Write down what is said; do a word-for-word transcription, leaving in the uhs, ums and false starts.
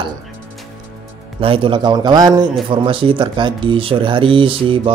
Nah, itulah kawan-kawan informasi terkait di sore hari si.